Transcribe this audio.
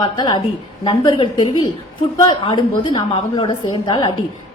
பார்த்தால் அடி. நண்பர்கள் தெருவில் ஃபுட்பால் ஆடும்போது நாம் அவங்களோட சேர்ந்தால் அடி.